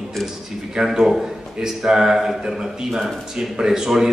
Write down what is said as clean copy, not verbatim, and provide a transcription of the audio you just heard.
Intensificando esta alternativa siempre sólida.